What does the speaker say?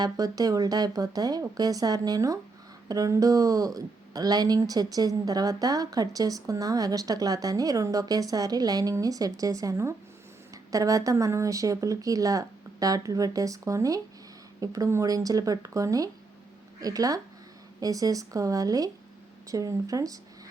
లేకపోతే ఉల్టా అయిపోతాయి. ఒకేసారి నేను రెండు లైనింగ్ సెట్ చేసిన తర్వాత కట్ చేసుకుందాం ఎగస్ట్రా క్లాత్ అని రెండు ఒకేసారి లైనింగ్ని సెట్ చేశాను. తర్వాత మనం షేపులకి ఇలా డాట్లు పెట్టేసుకొని ఇప్పుడు 3 ఇంచులు పెట్టుకొని ఇట్లా వేసేసుకోవాలి. చూడండి ఫ్రెండ్స్.